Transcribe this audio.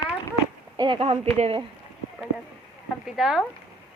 এই দেখো হাম্পি দেবে, হাম্পি দাও।